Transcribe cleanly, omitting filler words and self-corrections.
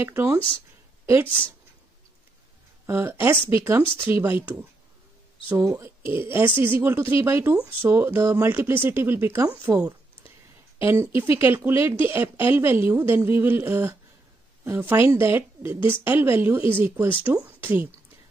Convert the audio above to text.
Electrons, its S becomes 3 by 2. So S is equal to 3 by 2, so the multiplicity will become 4. And if we calculate the L value, then we will find that this L value is equals to 3.